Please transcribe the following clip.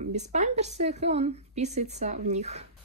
Без памперса их, и он писается в них.